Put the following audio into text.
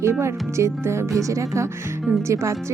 এবার যে ভেজে রাখা যে পাত্রে।